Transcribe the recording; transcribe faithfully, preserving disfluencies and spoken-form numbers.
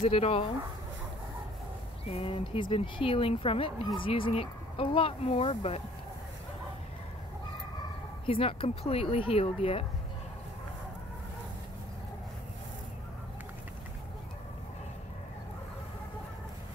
It at all. And he's been healing from it, and he's using it a lot more, but he's not completely healed yet.